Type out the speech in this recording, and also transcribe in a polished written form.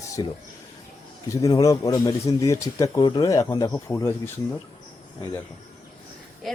ছিল। কিছুদিন হলো ওরা মেডিসিন দিয়ে ঠিকঠাক করে টোরে এখন দেখো ফুল হয়েছে কি সুন্দর। এই দেখো।